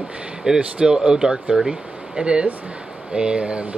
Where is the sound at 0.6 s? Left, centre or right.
Right.